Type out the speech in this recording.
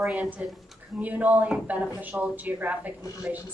Oriented, communally beneficial geographic information